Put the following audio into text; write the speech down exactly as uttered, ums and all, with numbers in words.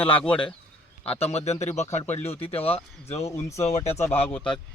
लागवड आहे. आता मध्यंतरी बखाड पडली होती तेव्हा जो उंचवट्याचा भाग होता.